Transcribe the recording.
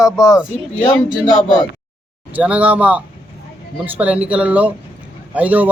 CPM జిందాబాద్. Janagama municipal ఎన్నికలలో 5వ.